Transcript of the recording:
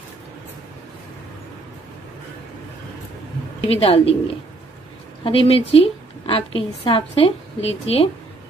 भी डाल देंगे। हरी मिर्ची आपके हिसाब से लीजिए।